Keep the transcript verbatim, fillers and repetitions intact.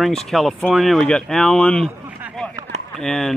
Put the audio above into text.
Springs, California. We got Alan and